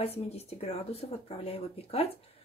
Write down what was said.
80 градусов отправляю выпекать.